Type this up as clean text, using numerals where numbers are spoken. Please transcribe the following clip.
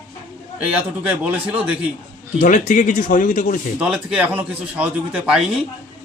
এই এতটুকুই বলেছিল। দেখি। দলের থেকে কিছু সহযোগিতা করেছে? দলের থেকে এখনও কিছু সহযোগিতা পাইনি।